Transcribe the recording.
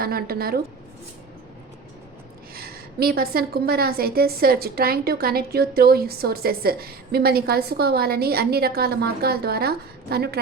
అంటున్నారు. మీ పర్సన్ కుంభరాశి అయితే search, trying to connect you through sources. మిమ్మల్ని కలుసుకోవాలని అన్ని రకాల మార్గాల ద్వారా తను ట్రై.